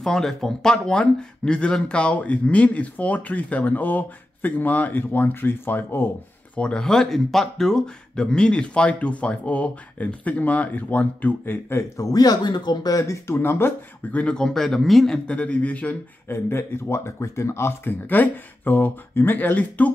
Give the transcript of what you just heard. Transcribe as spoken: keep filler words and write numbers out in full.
Found that from part one, New Zealand cow is mean is four three seven zero, sigma is one three five zero. For the herd in part two, the mean is five two five zero and sigma is one two eight eight. So we are going to compare these two numbers. We're going to compare the mean and standard deviation, and that is what the question asking, okay? So you make at least two